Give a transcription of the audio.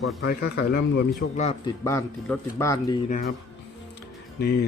ปลอดภัยค้าขายร่ำรวยมีโชคลาภติดบ้านติดรถติดบ้านดีนะครับ นี่